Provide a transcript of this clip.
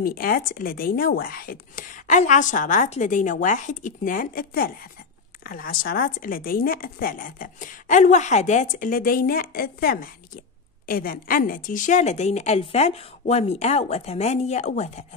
المئات لدينا 1. العشرات لدينا 1، 2، 3. العشرات لدينا 3. الوحدات لدينا 8. إذن النتيجة لدينا 2138.